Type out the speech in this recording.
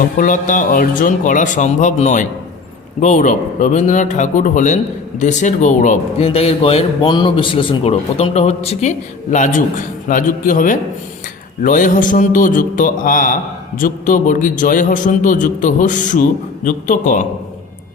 সফলতা অর্জন করা সম্ভব নয়। গৌরব, রবীন্দ্রনাথ ঠাকুর হলেন দেশের গৌরব। তিন দাগের গয়ের বর্ণ বিশ্লেষণ করো। প্রথমটা হচ্ছে কি লাজুক। লাজুক কী হবে? লয়ে হসন্ত যুক্ত আ যুক্ত বর্গী জয় হসন্ত যুক্ত হস্যু যুক্ত ক।